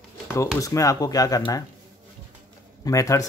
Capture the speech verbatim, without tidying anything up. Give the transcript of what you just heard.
तो उसमें आपको क्या करना है, मेथड्स।